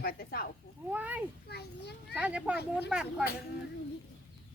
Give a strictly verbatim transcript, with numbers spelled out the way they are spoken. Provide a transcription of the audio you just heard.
ไปแต่เช้า ว้าย ถ้าจะพอมูลบ้านข่อยนั่น